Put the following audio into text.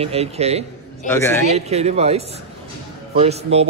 In 8K. So this is the 8K device. First mobile.